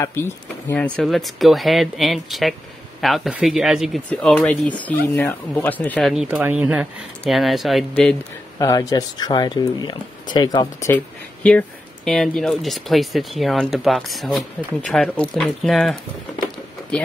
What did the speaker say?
Happy. Yan, so let's go ahead and check out the figure. As you can already see na bukas na siya dito kanina. Yan, so I did just try to take off the tape here and just place it here on the box. So let me try to open it now.